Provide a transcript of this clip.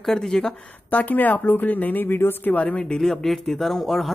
कर दीजिएगा, ताकि मैं आप लोगों के लिए नई नई वीडियोस के बारे में डेली अपडेट्स देता रहूं और हर।